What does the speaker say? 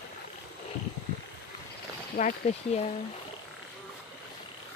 वाट कशी आहे.